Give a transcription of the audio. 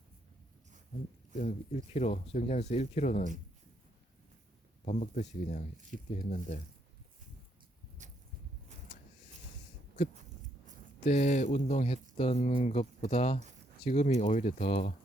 한 1km, 수영장에서 1km는 밥 먹듯이 그냥 쉽게 했는데, 그때 운동했던 것보다 지금이 오히려 더